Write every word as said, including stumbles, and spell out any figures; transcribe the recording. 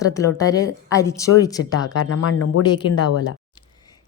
പാത്രത്തിലോട്ട് അരി അരിച്ചൊഴിച്ചിട്ടാ, കാരണം മണ്ണും പൊടിയൊക്കെ ഉണ്ടാവുമല്ലോ.